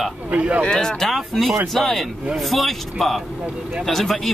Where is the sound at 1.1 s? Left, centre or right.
Centre.